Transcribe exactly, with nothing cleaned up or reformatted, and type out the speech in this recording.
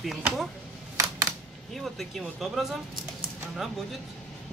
Спинку. И вот таким вот образом она будет.